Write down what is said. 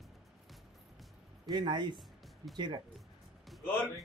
ये नाइस, पीछे रहे।